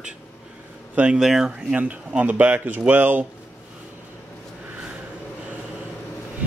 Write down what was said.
Thing there, and on the back as well.